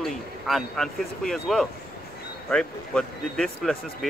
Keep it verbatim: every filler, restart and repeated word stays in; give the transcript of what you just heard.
And, and physically as well, right? But this lesson's based.